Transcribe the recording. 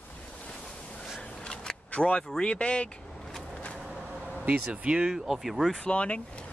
Driver airbag. There's a view of your roof lining.